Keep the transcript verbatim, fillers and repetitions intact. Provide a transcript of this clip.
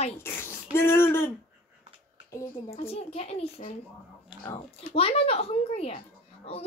I didn't get anything. Oh. Why am I not hungry yet? Oh.